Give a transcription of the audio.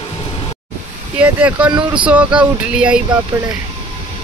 ये देखो नूर सो का उठ लिया ही बाप ने।